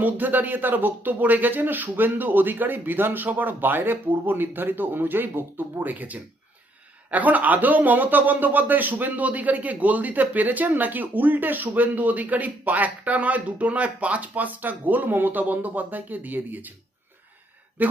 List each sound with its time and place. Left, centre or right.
0.0 s speech: right
17.8 s speech: right